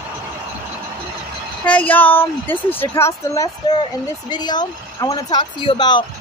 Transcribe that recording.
Hey y'all, this is Jacosta Lester. In this video, I want to talk to you about